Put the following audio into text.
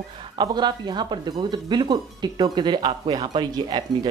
अब अगर आप यहाँ पर देखोगे तो बिल्कुल टिकटॉक के जरिए आपको यहाँ पर ये ऐप मिल जाएगी।